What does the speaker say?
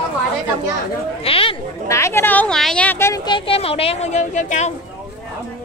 Anh, đẩy cái đó ở ngoài nha, cái màu đen vô trong.